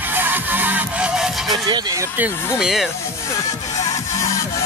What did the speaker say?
我觉得有点五面。